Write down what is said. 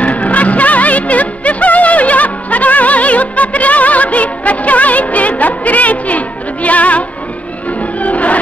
Прощайте, спешу я, шагают отряды, прощайте, до встречи, друзья.